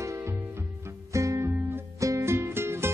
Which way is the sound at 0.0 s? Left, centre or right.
Right.